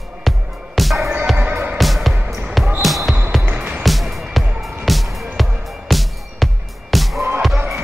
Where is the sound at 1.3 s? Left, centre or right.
Right.